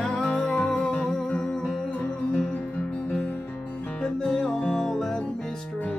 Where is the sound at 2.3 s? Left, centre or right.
Left.